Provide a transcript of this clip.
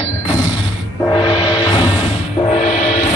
(no speech)